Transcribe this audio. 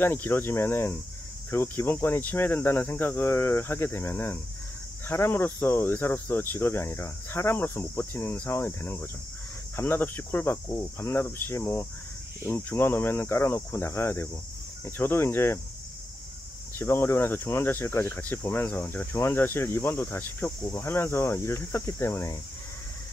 시간이 길어지면은 결국 기본권이 침해된다는 생각을 하게 되면은 사람으로서, 의사로서 직업이 아니라 사람으로서 못 버티는 상황이 되는 거죠. 밤낮 없이 콜 받고 밤낮 없이 뭐 중환 오면은 깔아놓고 나가야 되고, 저도 이제 지방의료원에서 중환자실까지 같이 보면서 제가 중환자실 입원도 다 시켰고 하면서 일을 했었기 때문에.